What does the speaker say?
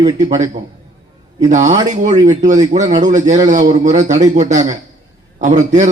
வெட்டி படைப்போம். இந்த ஆடி கோழி வெட்டுவதை கூட நடுவில் ஜெயலலிதா ஒரு முறை தடை போட்டாங்க. அப்புறம் தேர்தல்.